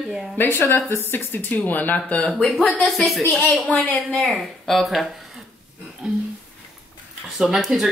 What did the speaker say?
Yeah. Make sure that's the 62 one, not the. We put the 68 one in there. Okay. So my kids are